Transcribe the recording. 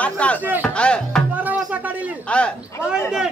பரவச கடலில் வாழ்ந்தேன்.